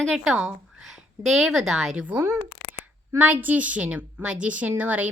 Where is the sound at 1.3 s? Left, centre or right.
Centre.